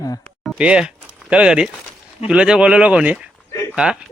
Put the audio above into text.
पे चल घरी. तुला ते बोलवलं कोणी? हा.